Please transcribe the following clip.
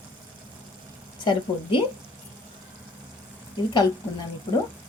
సరిపోద్ది. ఇది కలుపుకుందాం ఇప్పుడు.